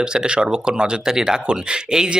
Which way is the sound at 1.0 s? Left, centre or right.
Centre.